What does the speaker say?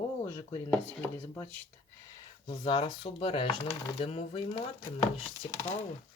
Боже, корінець виліз, бачите? Ну, зараз обережно будемо виймати, мені ж цікаво.